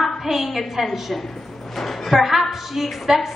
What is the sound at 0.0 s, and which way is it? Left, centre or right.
A woman's voice, centre.